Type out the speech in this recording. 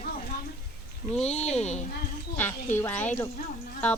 นี่ อ่ะ ถือไว้ลูก ต่อ